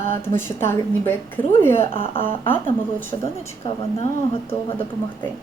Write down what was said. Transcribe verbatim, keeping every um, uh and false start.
Тому що та ніби як керує, а, а Анна, молодша донечка, вона готова допомогти.